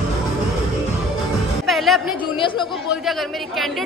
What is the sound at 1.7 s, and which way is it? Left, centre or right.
Speech, centre.